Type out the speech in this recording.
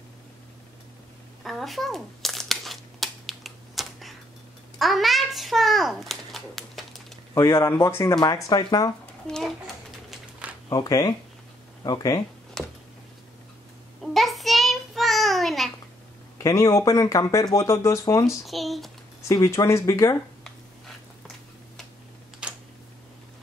A phone. A Max phone. Oh, you are unboxing the Max right now? Yeah. Okay. Okay. The same phone. Can you open and compare both of those phones? Okay. See which one is bigger?